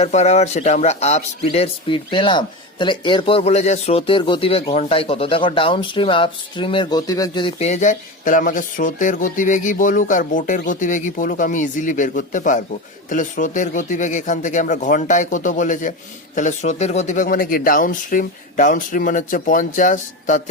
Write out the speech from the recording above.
Per hour, সেটা আমরা up স্পিডের স্পিড পেলাম। তাহলে এরপর বলে যে স্রোতের গতিবেগ ঘন্টায় কত। দেখো, down stream up স্ট্রিমের গতিবেগ যদি পেয়ে যায়, তাহলে আমাকে স্রোতের গতিবেগই বলুক আর বোটের গতিবেগই বলুক, আমি ইজিলি বের করতে পারবো। তাহলে স্রোতের গতিবেগ এখান থেকে আমরা ঘন্টায় কত বলেছে, তাহলে স্রোতের গতিবেগ মানে কি? Down stream, down stream মানে হচ্ছে 50, তার।